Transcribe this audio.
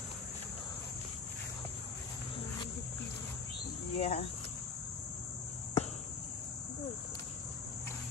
Yeah.